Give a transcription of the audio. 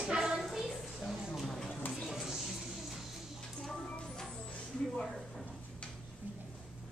Hat on, please. You are.